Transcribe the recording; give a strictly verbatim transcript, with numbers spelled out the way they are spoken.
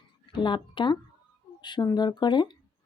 লাভটা সুন্দর করে।